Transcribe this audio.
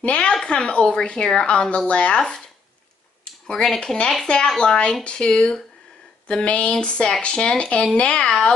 Now come over here on the left. We're going to connect that line to the main section, and now